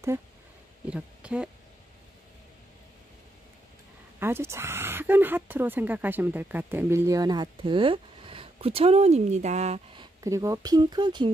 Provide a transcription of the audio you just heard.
이렇게 아주 작은 하트로 생각하시면 될 것 같아요. 밀리언 하트 9,000원입니다. 그리고 핑크.